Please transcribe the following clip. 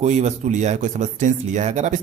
कोई वस्तु लिया है, कोई सबस्टेंस लिया है, अगर आप इस